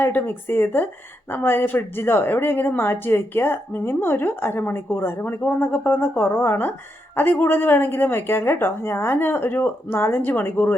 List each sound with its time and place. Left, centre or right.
0.0 s a woman's voice: left